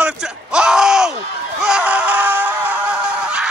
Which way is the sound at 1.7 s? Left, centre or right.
Centre.